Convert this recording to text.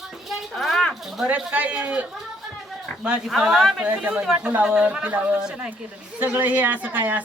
बरेच काही भाजीपाला असतो याच्यामध्ये, फुलावर पिलावर सगळं हे असं काय.